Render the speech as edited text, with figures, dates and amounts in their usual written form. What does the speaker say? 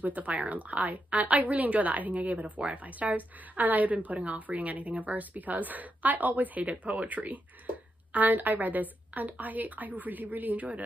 With the Fire in the Eye, and I really enjoyed that. I think I gave it a 4 out of 5 stars, and I had been putting off reading anything in verse because I always hated poetry, and I read this and I really, really enjoyed it.